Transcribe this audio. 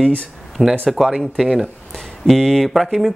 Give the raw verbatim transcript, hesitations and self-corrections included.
Nessa quarentena. E para quem me